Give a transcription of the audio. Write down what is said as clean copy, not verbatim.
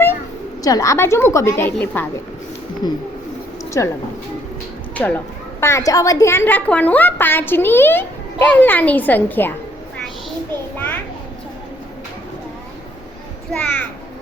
ચલો, આ બાજુ મૂકો બેટા, એટલે ફાવે. ચલો ચલો, 5. હવે ધ્યાન રાખવાનું હો, 5ની પહેલાની સંખ્યા. પાંચની પહેલા 4.